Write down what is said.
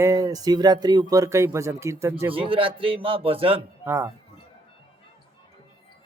શિવરાત્રી ઉપર કઈ ભજન કીર્તન છે? શિવરાત્રીમાં ભજન. હા.